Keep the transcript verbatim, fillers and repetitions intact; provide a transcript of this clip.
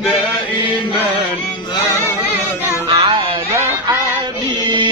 دائما على حبيبك.